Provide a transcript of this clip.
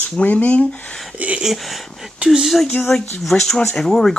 Swimming. Dude, there's like restaurants everywhere we go.